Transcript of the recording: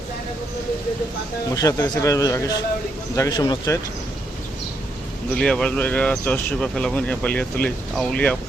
বসিরহাট থেকে ছেড়ে আসবে জাকির সম্রাট 4, দুলিয়া, বাঁশবাড়িয়া, চরশিবা, ফেলাবুনিয়া, বালিয়াতলি, আউলিয়া।